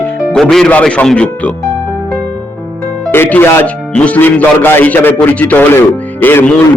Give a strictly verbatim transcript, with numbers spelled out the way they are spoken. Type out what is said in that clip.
গভীরভাবে সংযুক্ত। এটি আজ মুসলিম দরগাহ হিসাবে পরিচিত হলেও এর মূল।